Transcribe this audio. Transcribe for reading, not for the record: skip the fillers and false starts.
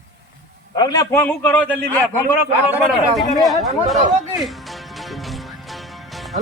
કરો લે ફોન, હું કરો જલ્દી લે ફોન કરો, કરો, કરો. તમે ફોન કરો કે.